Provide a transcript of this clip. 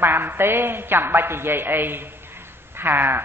បានទេចាំបាច់និយាយអីថា។